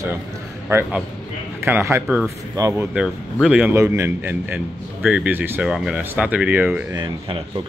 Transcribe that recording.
So, all right, I'll kind of hyper, well, they're really unloading and very busy. So I'm going to stop the video and kind of focus.